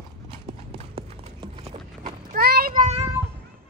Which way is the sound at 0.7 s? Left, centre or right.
Centre.